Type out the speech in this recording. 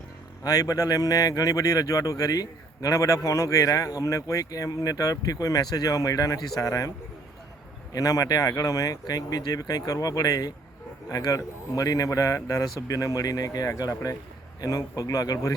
હા, એ બદલ એમને ઘણી બધી રજૂઆતો કરી, ઘણા બધા ફોનો કર્યા. અમને કોઈક એમને તરફથી કોઈ મેસેજ એવા મળ્યા નથી સારા એમ. એના માટે આગળ અમે કંઈક બી જે બી કંઈક કરવા પડે એ આગળ મળીને, બધા ધારાસભ્યને મળીને કે આગળ આપણે એનું પગલું આગળ ભરી.